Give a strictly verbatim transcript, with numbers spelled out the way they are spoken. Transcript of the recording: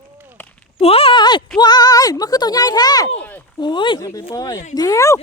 ว้ายว้ายมันคือตัวใหญ่แท้โอ้ย ไปปล่อย เดี๋ยว